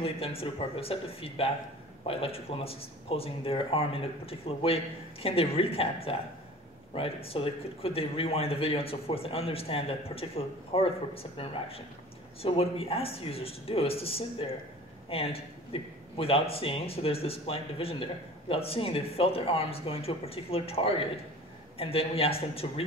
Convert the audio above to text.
Them through proprioceptive feedback by electrical muscles posing their arm in a particular way, can they recap that, right? So could they rewind the video and so forth and understand that particular part of proprioceptive interaction? So what we asked users to do is to sit there and they, without seeing, so there's this blank division there, without seeing, they felt their arms going to a particular target, and then we asked them to